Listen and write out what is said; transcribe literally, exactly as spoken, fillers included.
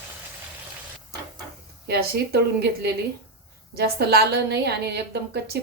ही अशी तळून घेतलेली, जास्त लाल नाही आणि एकदम कच्ची.